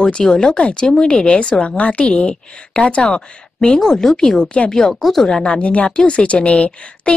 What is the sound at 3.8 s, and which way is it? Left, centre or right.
Speech, centre.